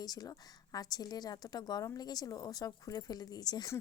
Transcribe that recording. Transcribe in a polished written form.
ছিল। আর ছেলের এতটা গরম লেগেছিলো, ও সব খুলে ফেলে দিয়েছে।